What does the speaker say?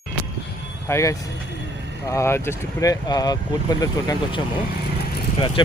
Hi guys, just ఇప్పుడే కోటి పందాలు చూడడానికి వచ్చాము. ఇక్కడ వచ్చే.